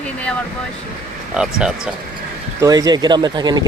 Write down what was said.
নেই আমার বয়সী। আচ্ছা আচ্ছা, তো এই যে গ্রামে থাকেন,